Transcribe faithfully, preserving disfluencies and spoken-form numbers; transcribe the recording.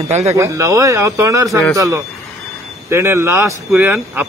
पूण लवय हांव तोंडार सांगतालो, तेणे लास्ट पुर्यान.